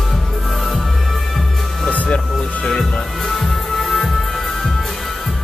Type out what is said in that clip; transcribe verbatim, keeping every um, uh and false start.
Сверху лучше видно.